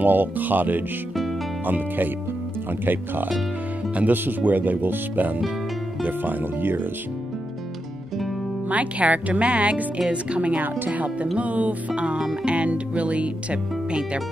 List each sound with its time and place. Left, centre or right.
0.0 s speech: right
3.9 s speech: right
8.6 s speech: right